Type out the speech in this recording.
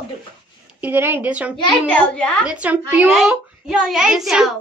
Iedereen, dit is een piemel. Jij telt, ja? Dit is een piemel. Ja, jij Dit is een telt.